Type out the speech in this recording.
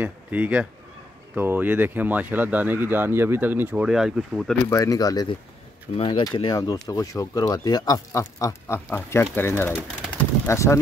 ठीक है। तो ये देखें माशाल्लाह दाने की जान ये अभी तक नहीं छोड़े। आज कुछ कबूतर भी बाहर निकाले थे, तो मैं कहा चले आप दोस्तों को शौक करवाते हैं। आ आ आ आ आ चेक करें ज़रा, ऐसा नहीं।